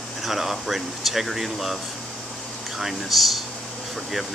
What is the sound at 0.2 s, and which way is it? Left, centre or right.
Speech, centre.